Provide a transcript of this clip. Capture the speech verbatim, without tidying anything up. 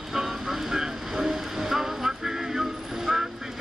Summer. So I see you.